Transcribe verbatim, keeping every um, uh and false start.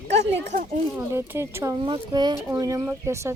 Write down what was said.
Aleti çalmak ve oynamak yasak.